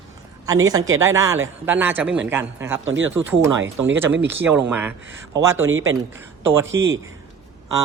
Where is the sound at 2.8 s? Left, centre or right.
Right.